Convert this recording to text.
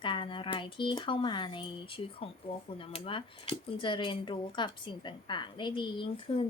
การณ์อะไรที่เข้ามาในชีวิตของตัวคุณนะเหมือนว่าคุณจะเรียนรู้กับสิ่งต่างๆ ได้ดียิ่งขึ้น